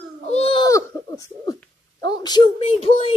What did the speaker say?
Oh, don't shoot me, please.